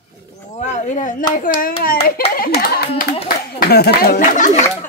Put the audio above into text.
Wow, ira, nai ko mai.